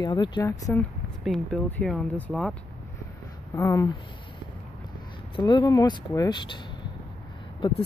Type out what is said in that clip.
The other Jackson is being built here on this lot. It's a little bit more squished, but the